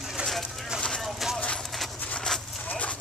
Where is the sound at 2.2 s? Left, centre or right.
Centre.